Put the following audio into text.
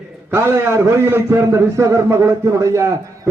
காளையார் கோயிலைச் சேர்ந்த விஸ்வகர்ம குலத்தினுடைய.